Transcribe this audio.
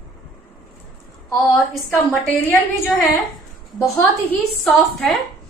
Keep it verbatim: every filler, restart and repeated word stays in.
और इसका मटेरियल भी जो है बहुत ही सॉफ्ट है।